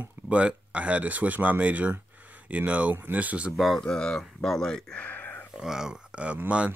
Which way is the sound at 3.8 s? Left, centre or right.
Centre.